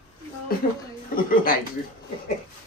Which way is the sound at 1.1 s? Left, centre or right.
Left.